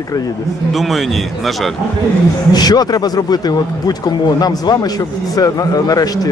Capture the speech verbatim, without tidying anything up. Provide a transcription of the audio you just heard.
Країні? Думаю, ні, на жаль. Що треба зробити от будь-кому нам з вами, щоб це на- нарешті?